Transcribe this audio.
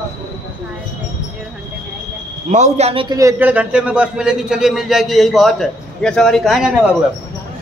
शायद 1-1.5 घंटे में आएगा। मऊ जाने के लिए 1-1.5 घंटे में बस मिलेगी, चलिए मिल जाएगी, यही बहुत है। ये सवारी कहाँ जाना है बाबू आपको?